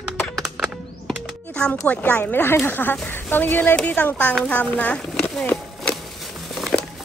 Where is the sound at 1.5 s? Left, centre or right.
Centre.